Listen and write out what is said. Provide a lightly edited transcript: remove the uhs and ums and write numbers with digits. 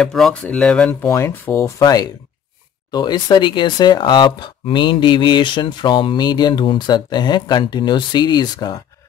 Approx 11.45। तो इस तरीके से आप mean deviation from median ढूंढ सकते हैं कंटिन्यूस सीरीज का।